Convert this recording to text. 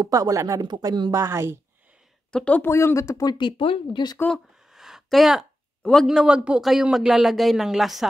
Wala na rin po kaming bahay. Totoo po yun, beautiful people. Diyos ko. Kaya, wag na wag po kayong maglalagay ng lasa.